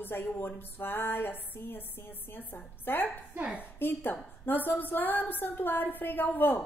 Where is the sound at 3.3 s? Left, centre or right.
Right.